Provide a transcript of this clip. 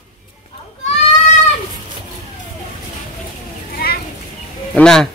না।